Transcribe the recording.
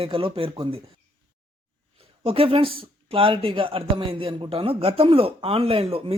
లేఖలో పేర్కొంది. Okay friends, క్లారిటీగా అర్థమైంది అనుకుంటాను. గతంలో ఆన్లైన్లో మీ